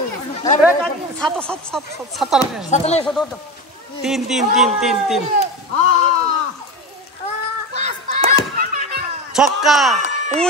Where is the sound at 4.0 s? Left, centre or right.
Centre.